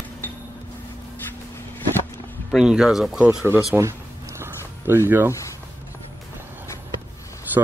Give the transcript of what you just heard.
Bring you guys up close for this one. There you go.